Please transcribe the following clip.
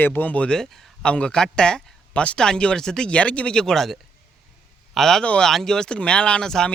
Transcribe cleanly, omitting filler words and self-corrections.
போகும்போது அவங்க கட்டை ஃபஸ்ட்டு 5 வருஷத்துக்கு இறக்கி வைக்கக்கூடாது. அதாவது 5 வருஷத்துக்கு மேலான சாமி.